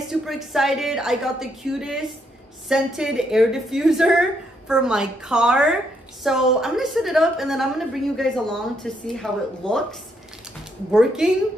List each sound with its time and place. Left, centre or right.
0.1 s a woman's voice: centre